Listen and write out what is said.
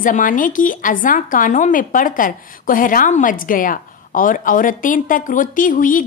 ज़माने की अज़ां कानों में पड़कर कोहराम मच गया और औरतें तक रोती हुई।